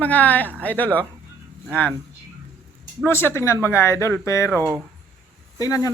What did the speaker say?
Mga idol, oh. Yan. Blue siya tingnan, mga idol, pero tingnan nyo.